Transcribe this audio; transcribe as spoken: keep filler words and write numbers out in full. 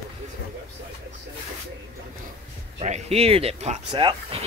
Right here that pops out.